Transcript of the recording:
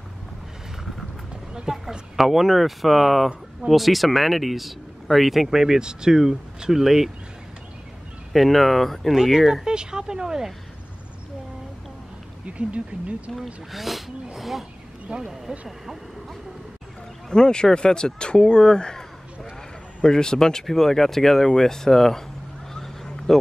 I wonder if we'll see some manatees, or you think maybe it's too late in the year. Look at the fish hopping over there. Yeah. You can do canoe tours or kayak tours? Yeah. No, the fish are hopping. I'm not sure if that's a tour or just a bunch of people that got together with little